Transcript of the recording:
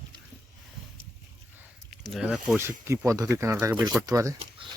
দেখা যাক কৌশিক কী পদ্ধতি কাঁকড়াটাকে বের করতে পারে।